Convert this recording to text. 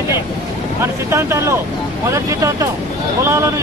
మన సిద్ధాంతాల్లో మొదటి సిద్ధాంతం కులాలను.